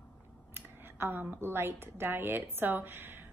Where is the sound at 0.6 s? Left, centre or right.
Right.